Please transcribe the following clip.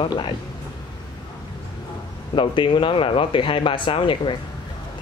Lại. Đầu tiên của nó là load từ 236 nha các bạn.